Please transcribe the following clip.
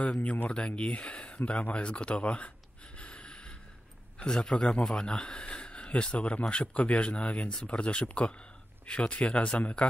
Dniu Mordęgi brama jest gotowa, zaprogramowana. Jest to brama szybkobieżna, więc bardzo szybko się otwiera, zamyka.